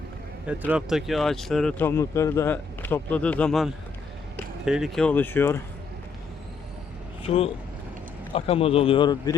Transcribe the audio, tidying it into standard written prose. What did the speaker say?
Etraftaki ağaçları, tomrukları da topladığı zaman tehlike oluşuyor. Su akamaz oluyor.